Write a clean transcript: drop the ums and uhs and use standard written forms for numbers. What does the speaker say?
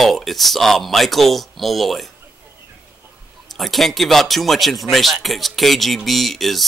Oh, it's Michael Malloy. I can't give out too much information because KGB is